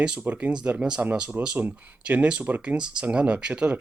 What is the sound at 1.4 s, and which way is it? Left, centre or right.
Speech, right.